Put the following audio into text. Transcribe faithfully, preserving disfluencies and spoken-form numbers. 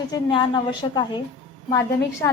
ज्ञान आवश्यक आहे. माध्यमिक शालेय.